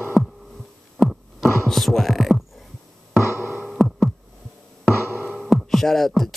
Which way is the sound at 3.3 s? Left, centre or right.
Right.